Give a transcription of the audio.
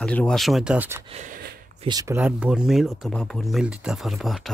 খালি রোয়ার সময় just fish pellet, bone meal অথবা বোন মিল দিতা পারবা।